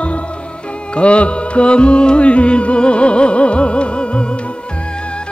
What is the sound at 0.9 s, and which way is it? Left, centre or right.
Music, left.